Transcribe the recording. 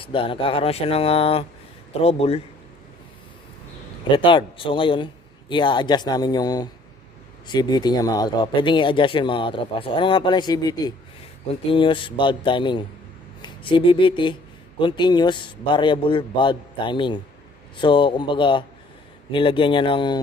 Nagkakaroon siya ng trouble retard. So ngayon, i-adjust namin yung CVT niya, mga katropa. Pwedeng i-adjust yun, mga katropa. So ano nga pala yung CVT? Continuous Valve Timing. CVVT, Continuous Variable Valve Timing. So kumbaga, nilagyan niya ng